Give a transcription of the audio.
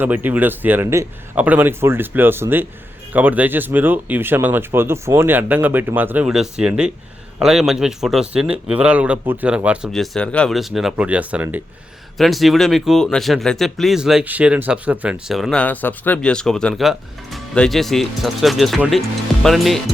పెట్టి వీడియోస్ తీయాలండి. అప్పుడే మనకి ఫుల్ డిస్ప్లే వస్తుంది. కాబట్టి దయచేసి మీరు ఈ విషయాన్ని మనం మర్చిపోవద్దు. ఫోన్ని అడ్డంగా పెట్టి మాత్రమే వీడియోస్ తీయండి. అలాగే మంచి మంచి ఫొటోస్ తీయండి. వివరాలు కూడా పూర్తిగా నాకు వాట్సాప్ చేస్తే కనుక ఆ వీడియోస్ నేను అప్లోడ్ చేస్తానండి. ఫ్రెండ్స్, ఈ వీడియో మీకు నచ్చినట్లయితే please like, share and subscribe. Friends, ఎవరైనా సబ్స్క్రైబ్ చేసుకోకపోతే కనుక దయచేసి సబ్స్క్రైబ్ చేసుకోండి. మరిన్ని.